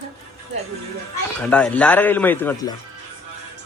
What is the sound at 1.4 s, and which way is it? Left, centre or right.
A man's voice, centre.